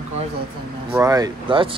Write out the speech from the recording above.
Cars all the time now. Right. That's